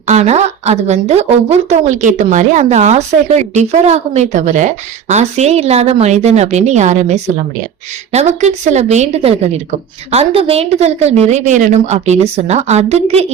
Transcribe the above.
ஆனா அது வந்து ஒவ்வொருத்தவங்களுக்கு ஏத்த மாதிரி அந்த ஆசைகள் டிஃபர் ஆகுமே தவிர ஆசையே இல்லாத மனிதன் அப்படின்னு யாருமே சொல்ல முடியாது. நமக்கு சில வேண்டுதல்கள் இருக்கும். அந்த வேண்டுதல்கள் நிறைவேறணும் அப்படின்னு சொன்னா அதுக்கு